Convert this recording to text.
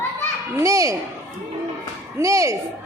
Knee, knees.